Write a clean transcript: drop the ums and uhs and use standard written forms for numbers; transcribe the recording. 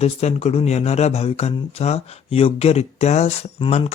सदस्यांकडून येणाऱ्या भाविकांचा योग्यरित्या सन्मान.